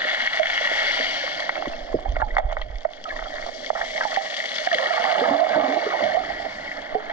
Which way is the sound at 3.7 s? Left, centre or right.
Centre.